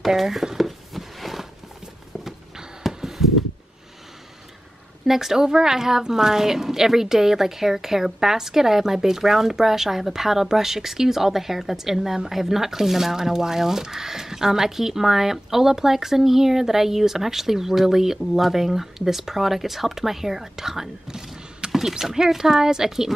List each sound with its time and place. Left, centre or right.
0.1 s speech: centre
0.6 s a sound: centre
5.0 s speech: centre